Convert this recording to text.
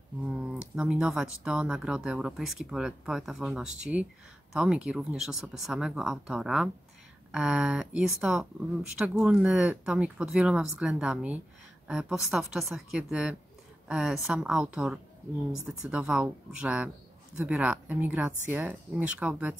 Nominować do Nagrody Europejski Poeta Wolności tomik i również osobę samego autora. Jest to szczególny tomik pod wieloma względami. Powstał w czasach, kiedy sam autor zdecydował, że wybiera emigrację. Mieszka obecnie.